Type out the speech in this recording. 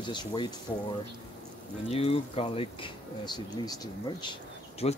Just wait for the new garlic seedlings to emerge. 12